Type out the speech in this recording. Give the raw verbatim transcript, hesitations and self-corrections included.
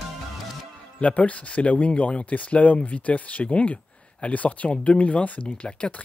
La Pulse, c'est la wing orientée slalom vitesse chez Gong. Elle est sortie en deux mille vingt, c'est donc la quatrième.